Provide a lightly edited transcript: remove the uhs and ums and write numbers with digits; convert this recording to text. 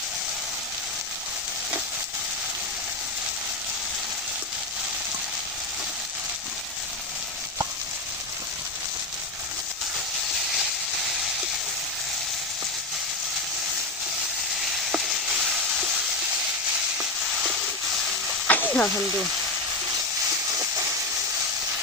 Alhamdulillah.